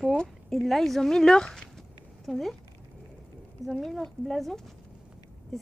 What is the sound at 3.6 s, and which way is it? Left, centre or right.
Speech, left.